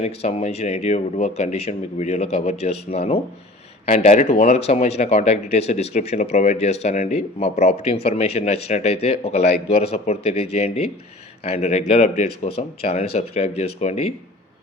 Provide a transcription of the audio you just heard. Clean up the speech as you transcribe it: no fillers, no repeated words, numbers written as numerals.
సంబంధించిన interior wood work condition మీకు వీడియోలో కవర్ చేస్తున్నాను. అండ్ డైరెక్ట్ ఓనర్కి సంబంధించిన కాంటాక్ట్ డీటెయిల్స్ డిస్క్రిప్షన్లో ప్రొవైడ్ చేస్తానండి. మా ప్రాపర్టీ ఇన్ఫర్మేషన్ నచ్చినట్టయితే ఒక లైక్ ద్వారా సపోర్ట్ తెలియజేయండి. And regular updates కోసం ఛానల్ని సబ్స్క్రైబ్ చేసుకోండి.